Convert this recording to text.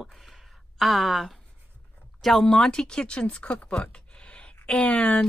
Del Monte Kitchens cookbook. And